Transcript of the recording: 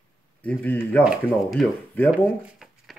Irgendwie, ja, genau, hier, Werbung.